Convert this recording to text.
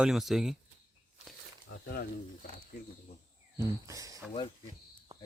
लावली मस्त की. असं ना, कुठे. वर.